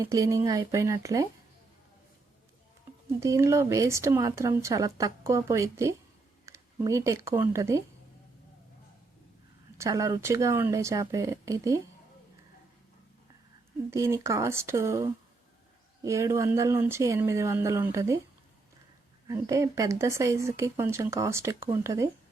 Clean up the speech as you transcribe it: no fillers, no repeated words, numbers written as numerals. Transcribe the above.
Cleaning అయిపోయినట్లే. దీనిలో waste మాత్రం చాలా తక్కువ పోయిద్ది, మీట్ ఎక్కువ ఉంటుంది. చాలా రుచిగా ఉండే చేప ఇది. దీని కాస్ట్ 700 నుంచి 800 ఉంటుంది. అంటే పెద్ద సైజుకి కొంచెం కాస్ట్ ఎక్కువ ఉంటుంది.